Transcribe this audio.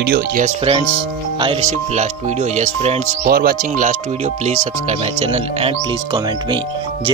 Video. Yes friends, I received last video. Yes friends, for watching last video, please subscribe my channel and please comment me.